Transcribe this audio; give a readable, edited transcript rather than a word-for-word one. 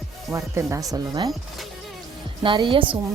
ஒர்த்துன்னு தான் சொல்லுவேன். நிறைய.